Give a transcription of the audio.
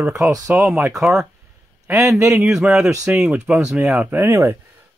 Recall Saul, my car, and they didn't use my other scene, which bums me out. But anyway,